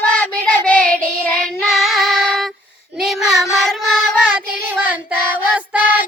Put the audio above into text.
ಬಿಡಬೇಡಿರಣ್ಣ, ನಿಮ್ಮ ಮರ್ಮವ ತಿಳಿವಂತ.